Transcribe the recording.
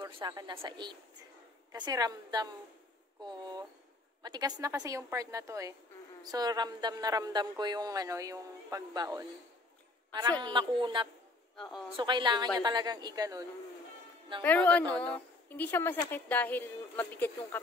Sa akin nasa 8. Kasi ramdam ko, matigas na kasi yung part na to eh. So ramdam na ramdam ko yung ano, yung pagbaon. Parang Actually, makunat. Oo. So kailangan niya talagang iganon. Ng Pero todo-todo. ano, hindi siya masakit dahil mabigat yung kamay.